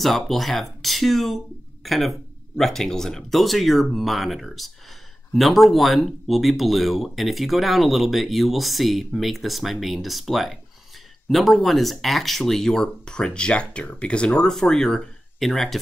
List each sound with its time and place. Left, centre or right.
0.0 s speech: centre